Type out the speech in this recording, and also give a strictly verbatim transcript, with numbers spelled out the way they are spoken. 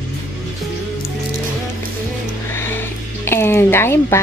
And I'm back.